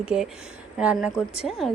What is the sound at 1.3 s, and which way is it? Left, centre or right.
Speech, left.